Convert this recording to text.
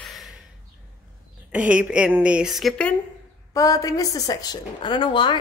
A heap in the skip bin, but they missed a section. I don't know why.